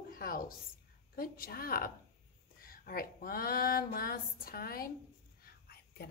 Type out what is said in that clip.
House. Good job. All right, one last time. I'm gonna